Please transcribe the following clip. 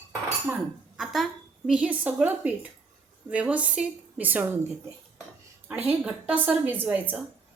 म्हणून आता मी हे सगळं पीठ व्यवस्थित मिसळून घेते आणि हे घट्टसर भिजवायचं.